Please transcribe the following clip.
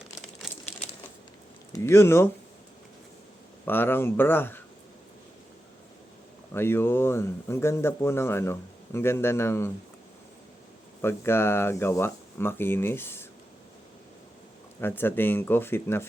Yun, no? Parang bra. Ayun. Ang ganda po ng ano. Ang ganda ng pagkagawa. Makinis. At sa tingin ko, fit na